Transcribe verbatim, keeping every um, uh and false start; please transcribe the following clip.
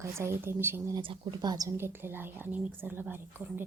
इथे मी शेंगदाण्याचा कूट भाजून घेतलेला आहे आणि मिक्सरला बारीक करून घेतला.